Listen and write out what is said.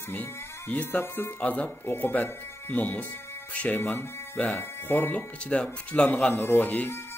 ھېسابسىز ئازاب-ئوقۇبەت، نومۇس، پۇشايمان ۋە خورلۇق ئىچىدە پۇچىلانغان روھى.